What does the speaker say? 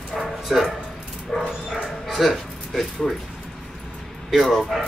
Sit. Sit. Hey, foei. Heel.